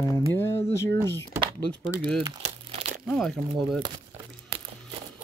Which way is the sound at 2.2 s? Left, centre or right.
Right.